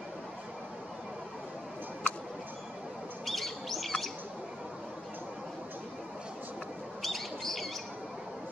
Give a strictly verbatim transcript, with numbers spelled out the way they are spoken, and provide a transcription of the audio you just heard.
(no speech)